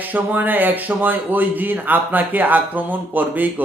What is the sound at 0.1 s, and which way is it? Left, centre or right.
A man's voice, right.